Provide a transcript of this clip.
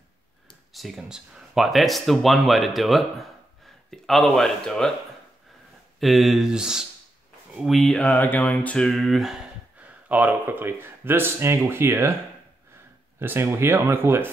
seconds. Right, that's the one way to do it. The other way to do it is we are going to, I'll do it quickly. This angle here, I'm going to call that